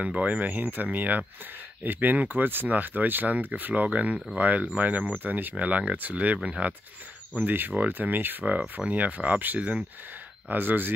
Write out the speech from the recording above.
Bäume hinter mir. Ich bin kurz nach Deutschland geflogen, weil meine Mutter nicht mehr lange zu leben hat und ich wollte mich von ihr verabschieden. Also sie